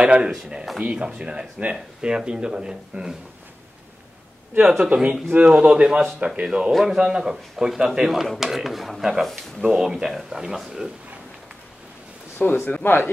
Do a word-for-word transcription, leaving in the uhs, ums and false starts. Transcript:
えられるしね、いいかもしれないですね。ヘアピンとかね。うん。じゃあちょっとみっつほど出ましたけど、大神さん、なんかこういったテーマってなんかどうみたいなのってあります？そうですね。まあ。